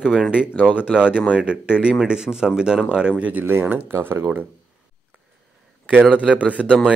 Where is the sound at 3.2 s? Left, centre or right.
Right.